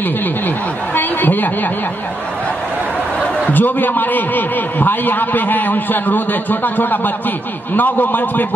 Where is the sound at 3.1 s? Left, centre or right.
Centre.